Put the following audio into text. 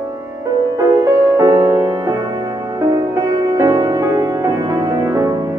(no speech)